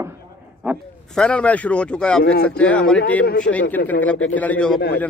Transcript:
Final match शुरू हो चुका है, आप देख सकते हैं हमारी team Shaheen cricket club के खिलाड़ी जो है पवेलियन।